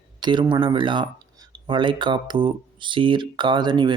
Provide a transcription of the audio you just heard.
திருமண விழா, வளைகாப்பு, சீர், காதணி.